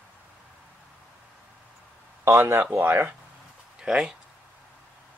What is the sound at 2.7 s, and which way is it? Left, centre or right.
Speech, right.